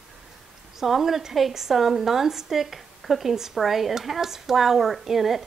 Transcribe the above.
So I'm going to take some nonstick cooking spray. It has flour in it.